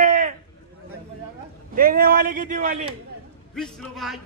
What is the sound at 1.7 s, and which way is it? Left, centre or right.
A man's voice, right.